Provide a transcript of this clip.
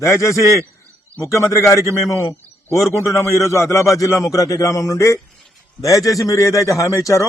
దయచేసి ముఖ్యమంత్రి గారికి మేము కోరుకుంటున్నాము ఈరోజు ఆదిలాబాద్ జిల్లా ముఖ్రాకి గ్రామం నుండి, దయచేసి మీరు ఏదైతే హామీ ఇచ్చారో.